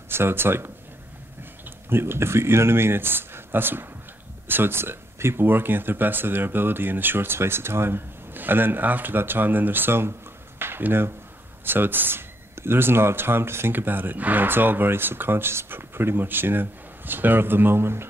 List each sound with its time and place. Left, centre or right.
0.1 s speech: right